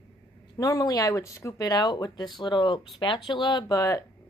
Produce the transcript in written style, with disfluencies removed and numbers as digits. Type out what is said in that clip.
Normally I would scoop it out with this little spatula, but